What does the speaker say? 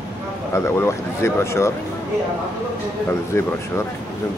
هذا أول واحد ال zebra shark، هذا ال zebra shark.